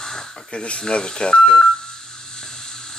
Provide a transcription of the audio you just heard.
Okay, this is another test here.